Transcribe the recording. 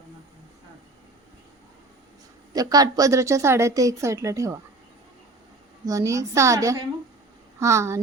त्या काठपदराच्या साड्या ते एक साईडला ठेवा आणि साध्या. काय मग? हां.